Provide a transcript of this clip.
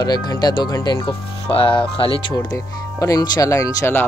और घंटा 2 घंटे इनको खाली छोड़ दें और इंशाल्लाह।